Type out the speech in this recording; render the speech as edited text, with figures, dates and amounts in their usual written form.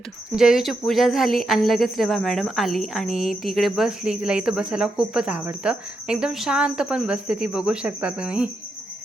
जयूची पूजा झाली आणि लगेच रेवा मॅडम आली आणि तिकडे बसली. तिला इथं बसायला खूपच आवडतं. एकदम शांत पण बसते ती, बघू शकता तुम्ही.